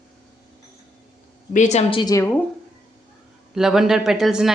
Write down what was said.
2 ચમચી જેવું lavender petals.